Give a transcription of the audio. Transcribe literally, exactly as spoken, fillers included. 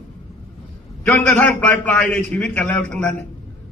จนกระทั่งปลายๆในชีวิตกันแล้วทั้งนั้น